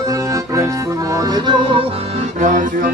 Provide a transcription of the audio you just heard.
Precz swój młody duch, pracują.